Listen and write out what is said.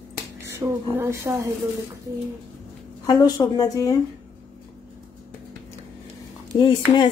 शोभना Shah hello लिख रही है। हेलो शोभना जी। ये इसमें।